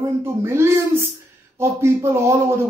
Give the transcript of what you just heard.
To millions of people all over the